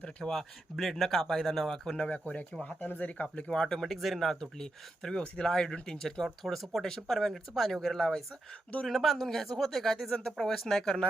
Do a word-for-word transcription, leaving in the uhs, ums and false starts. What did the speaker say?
ठेवा, ब्लेडनं कापा एकदा नवा नव्या कोऱ्या, किंवा हातानं जरी कापलं किंवा ऑटोमॅटिक जरी नाळ तुटली तर व्यवस्थित तिला आयोडीन टिंचर किंवा थोडंसं पोटॅशियम परमँगनेटचं पाणी वगैरे लावायचं, दोरीनं बांधून घ्यायचं. होते काय ते जंत प्रवेश नाही करणार.